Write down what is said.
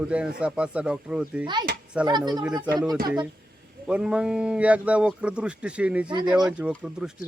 होते, 5-6 डॉक्टर होते, सलाईन वगैरे चालू होते. पण मग एकदा वक्रदृष्टी शनीची, देवांची वक्रदृष्टी.